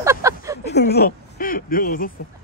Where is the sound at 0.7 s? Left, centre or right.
Left.